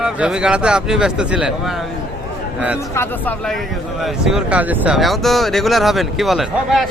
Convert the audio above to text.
জমি গাড়াতে আপনি ব্যস্ত ছিলেন। আচ্ছা, কাজের চাপ লাগে গেছে ভাই। শিওর কাজের চাপ। এখন তো রেগুলার হবেন, কি বলেন?